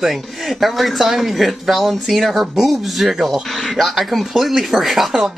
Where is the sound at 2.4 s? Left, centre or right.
Centre.